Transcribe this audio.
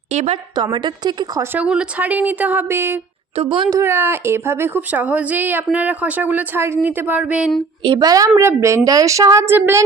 এবার টমেটোর থেকে খোসাগুলো ছাড়িয়ে নিতে হবে। তো বন্ধুরা, এভাবে খুব সহজেই আপনারা খোসাগুলো ছাড়িয়ে নিতে পারবেন। এবার আমরা ব্লেন্ডারের সাহায্যে ব্লেন্ড।